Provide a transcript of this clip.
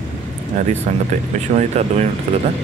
అది సంగతి. విషయం అయితే అర్థమై ఉంటుంది కదా.